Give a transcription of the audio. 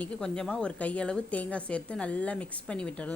கொஞ்சமாக ஒரு கையளவு தேங்காய் சேர்த்து நல்லா மிக்ஸ் பண்ணி விட்டுடலாம்.